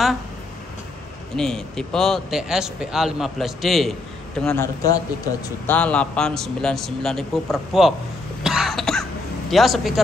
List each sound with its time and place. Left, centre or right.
1.3 s a man's voice: centre
8.5 s throat clearing: centre
9.5 s a man's voice: centre